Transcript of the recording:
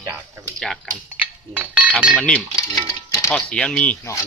จากครับ จากกัน เนี่ย ทำให้มันนิ่ม ข้อเสียมันมีเนาะ